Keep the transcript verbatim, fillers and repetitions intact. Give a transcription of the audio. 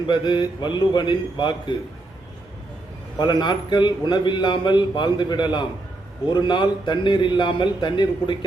என்பது வள்ளுவனின் வாக்கு. பல நாட்கள் உணவில்லாமல் வாழ்ந்துவிடலாம். ஒரு நாள் தண்ணீர் இல்லாமல் தண்ணீர் குடிக்க.